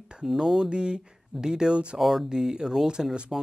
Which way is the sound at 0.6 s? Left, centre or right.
Right.